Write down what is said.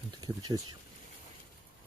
Таке честь.